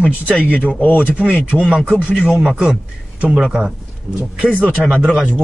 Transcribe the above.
진짜 이게 좀 제품이 좋은 만큼 품질 좋은 만큼 좀 뭐랄까 좀 케이스도 잘 만들어가지고.